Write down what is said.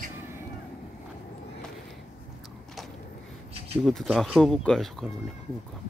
이것도 다 허브과에 속하는 거네. 허브과.